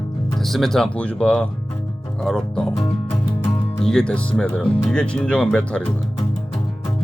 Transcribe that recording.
데스메탈 한번 보여줘봐. 알았다. 이게 데스메탈. 이게 진정한 메탈이다.